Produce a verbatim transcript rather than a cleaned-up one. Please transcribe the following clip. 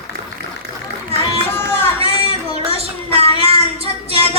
나의 소원을 모르신다면 첫째도.